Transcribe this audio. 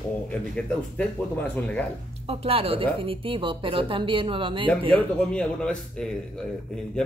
O Enriqueta, usted puede tomar acción legal. Oh, claro, ¿verdad? Definitivo, pero también nuevamente. Ya me tocó a mí alguna vez, ya.